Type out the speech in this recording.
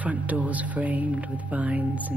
Front doors framed with vines.